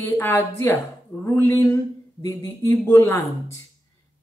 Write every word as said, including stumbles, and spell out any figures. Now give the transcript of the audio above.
They are there ruling the, the Igbo land.